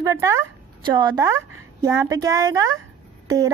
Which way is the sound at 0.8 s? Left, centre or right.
Centre.